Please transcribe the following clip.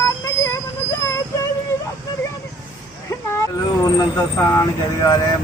అన్నకి ఏమన్నా సహాయం చేసి మీరు అందరు కానీ. ఉన్నత స్థానానికి ఎదగాలి.